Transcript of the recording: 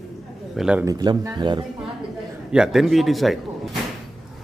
எல்லாரும் நிற்கலாம், எல்லாரும். Yeah, then we decide.